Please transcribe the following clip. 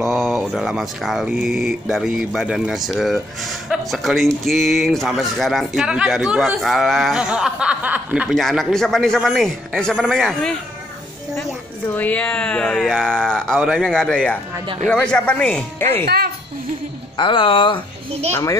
Oh, udah lama sekali dari badannya sekelingking sampai sekarang ibu jari gua kalah. Ini punya anak nih siapa nih? Siapa nih? Siapa namanya? Zoya. Zoya. Zoya. Auranya nggak ada ya? Ada. Ini namanya siapa nih? Halo. Namanya